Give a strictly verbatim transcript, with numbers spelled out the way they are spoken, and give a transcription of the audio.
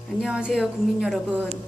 안녕하세요, 국민 여러분.